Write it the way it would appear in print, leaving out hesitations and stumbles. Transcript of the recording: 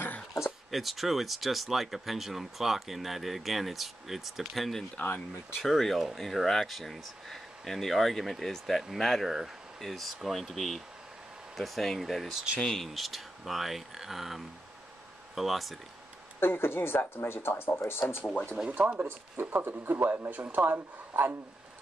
And so It's true, it's just like a pendulum clock in that, again, it's dependent on material interactions, and the argument is that matter is going to be the thing that is changed by velocity. So you could use that to measure time. It's not a very sensible way to measure time, but it's a perfectly good way of measuring time, and